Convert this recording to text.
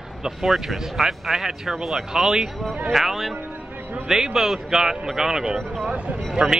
The Fortress. I had terrible luck. Holly, Alan, they both got McGonagall. For me,